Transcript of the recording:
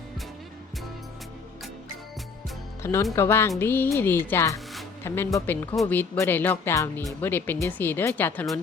ถนนก็ว่างดีดีจ้ะถ้าแม่นบ่เป็นโควิดบ่ได้ล็อกดาวน์นี่บ่ได้เป็นจั่งซี้เด้อจ้ะถนน